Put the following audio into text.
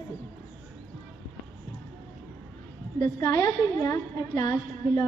The sky of India at last belongs.